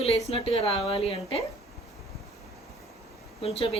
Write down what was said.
లేసినట్టుగా రావాలి అంటే కొంచెం.